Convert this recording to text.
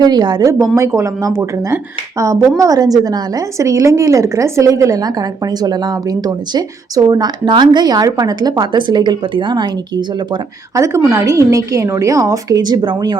மார்கழி 6 பொம்மை கோலம் தான் போட்டிருந்தேன். பொம்மை வரைஞ்சதுனால சரி இலங்கையில் இருக்கிற சிலைகள் எல்லாம் கனெக்ட் பண்ணி சொல்லலாம் அப்படின்னு தோணுச்சு. ஸோ நாங்கள் யாழ்ப்பாணத்தில் பார்த்த சிலைகள் பற்றி தான் நான் இன்றைக்கி சொல்ல போகிறேன். அதுக்கு முன்னாடி இன்றைக்கி என்னுடைய 1/2 kg brownie.